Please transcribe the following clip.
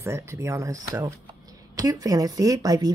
It, to be honest. So, Cute Fantasy by V.